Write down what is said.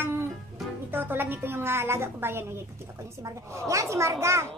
Ito, tulad nito yung mga alaga ko ba yan. Ipakita ko yung si Marga. Yan, si Marga.